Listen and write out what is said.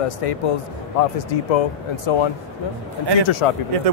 Staples, Office Depot, and so on, and Future Shop even. If the